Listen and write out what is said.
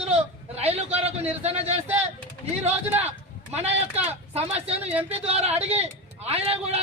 రైలు కొరకు నిరసన చేస్తే ఈ రోజున మన యొక్క సమస్యను ఎంపీ ద్వారా అడిగి ఆయన కూడా.